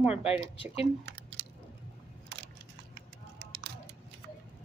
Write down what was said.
More bite of chicken.